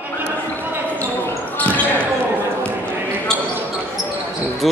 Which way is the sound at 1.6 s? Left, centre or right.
Left.